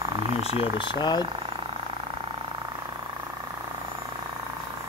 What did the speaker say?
And here's the other side.